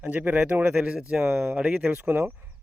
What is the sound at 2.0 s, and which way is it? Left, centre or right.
Speech, right.